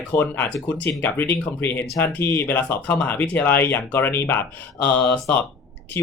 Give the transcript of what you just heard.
คนอาจจะคุ้นชินกับ reading comprehension ที่เวลาสอบเข้ามหาวิทยาลัยอย่างกรณีแบบสอบ